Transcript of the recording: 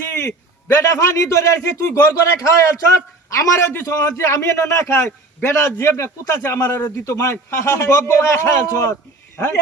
বেটা ফানি ধরে আছি, তুই ঘর ঘরে খাওয়াই আছস, আমারও দিছ, আমি এনে না খাই। বেটা যে কোথাছে আমার আর দিত মাই, তুই গপ গপ খাই আছস, হ্যাঁ।